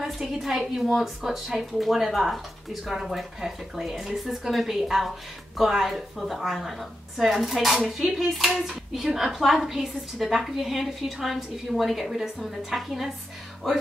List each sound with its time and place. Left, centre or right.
0.0 s a woman's voice: centre